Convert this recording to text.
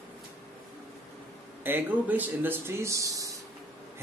Agro-based industries.